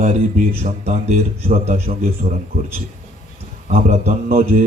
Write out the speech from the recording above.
বীর সন্তানদের শ্রদ্ধার সঙ্গে স্মরণ করছি। আমরা ধন্য যে।